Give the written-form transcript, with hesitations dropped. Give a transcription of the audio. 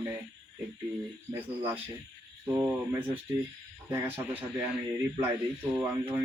একটি মেসেজ আসে। তো মেসেজটি দেখার সাথে সাথে আমি রিপ্লাই দিই। তো আমি যখন